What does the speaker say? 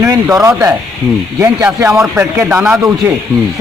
Genuine ଦରଦ ହେ, ଯେନ୍ ଚାଷୀ ଆମର ପେଟକେ ଦାନା ଦଉଛେ।